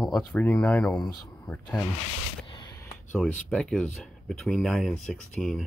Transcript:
Well, it's reading 9 ohms or 10. So his spec is between 9 and 16.